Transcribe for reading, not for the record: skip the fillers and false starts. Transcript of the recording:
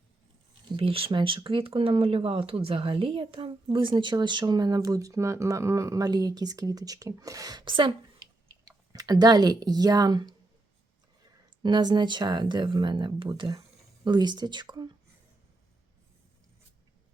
Більш-меншу квітку намалювала. Тут взагалі я там визначилась, що в мене будуть малі якісь квіточки. Все. Далі я назначаю, де в мене буде листячко.